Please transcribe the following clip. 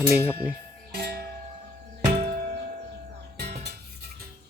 ทำเองครับนี่